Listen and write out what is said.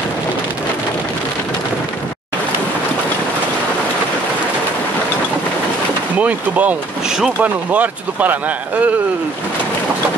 Muito bom. Chuva no norte do Paraná.